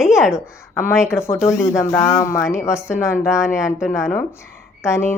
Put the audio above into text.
అడిగాడు, అమ్మ ఇక్కడ ఫోటోలు దిగుదాం రా అమ్మ అని. వస్తున్నాను రా అని అంటున్నాను. కానీ.